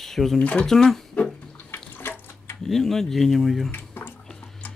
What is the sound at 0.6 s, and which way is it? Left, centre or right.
Speech, centre.